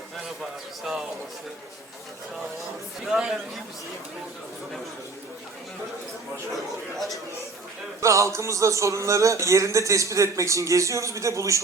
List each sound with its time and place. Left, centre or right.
0.9 s a man's voice: centre
3.0 s a man's voice: centre
8.0 s music: right